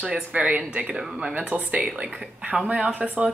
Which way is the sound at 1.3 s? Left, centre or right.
Right.